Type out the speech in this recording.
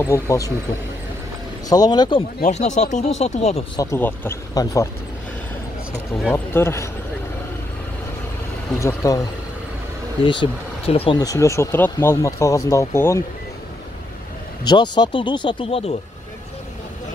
Болуп калышы мүмкүн. Салам алейкум. Машина сатылдыбы, сатылбадыбы? Сатылбаптыр. Альфард сатылбаптыр. Бул жакта ээси телефондо сүйлөшүп отурат, маалымат кагазын да алып койгон. Жаз сатылдыбы, сатылбадыбы?